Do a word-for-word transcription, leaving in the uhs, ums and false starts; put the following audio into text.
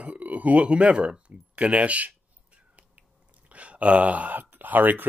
whomever, Ganesh, uh, Hare